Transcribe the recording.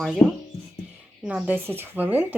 На 10 хвилин.